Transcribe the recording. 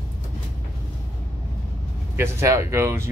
Guess that's how it goes.